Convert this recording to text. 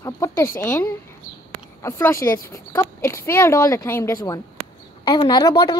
I'll put this in and flush it. It's failed all the time, this one. I have another bottle.